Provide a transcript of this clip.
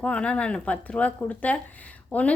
ஆனால் நான் 10 ரூபா கொடுத்தேன். ஒன்று.